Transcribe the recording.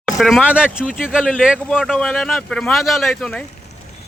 ప్రమాద సూచికలు లేకపోవడం వలన ప్రమాదాలు అవుతున్నాయి.